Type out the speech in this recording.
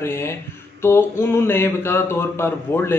रहे हैं, तो उन्होंने बाकायदा तौर पर वोट।